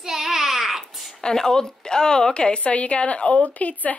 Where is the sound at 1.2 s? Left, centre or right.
Centre.